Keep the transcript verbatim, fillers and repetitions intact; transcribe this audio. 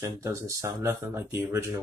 Doesn't sound nothing like the original.